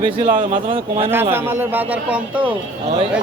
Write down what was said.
বেশি লাগে, মাঝে মাঝে কমানো লাগে। কাঁচামালের বাজার কম তো। ওই।